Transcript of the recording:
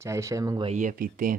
चाय शाय मंगवाई है, पीते हैं।